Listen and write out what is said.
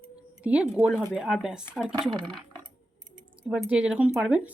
দিয়ে গোল হবে, আর ব্যাস, আর কিছু হবে না। এবার যে যেরকম পারবেন।